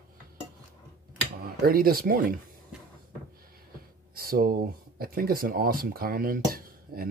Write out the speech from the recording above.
Early this morning. So I think it's an awesome comment. And